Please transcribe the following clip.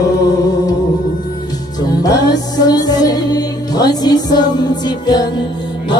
從不相識開始心接近。